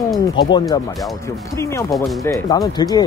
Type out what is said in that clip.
버번이란 말이야. 어떻게 보면 프리미엄 버번인데 나는 되게